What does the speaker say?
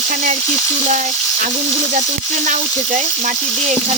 এখানে আর কি চুলায় আগুনগুলো যাতে উপরে না উঠে যায়, মাটি দিয়ে এখানে।